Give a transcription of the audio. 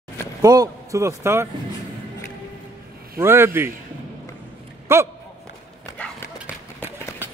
Go to the start. Ready. Go!